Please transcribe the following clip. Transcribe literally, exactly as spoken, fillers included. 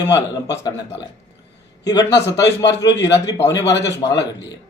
माल लंपास करण्यात आला आहे. ही घटना सत्तावीस मार्च रोजी रात्री पावणे बाराच्या सुमाराला घडली आहे.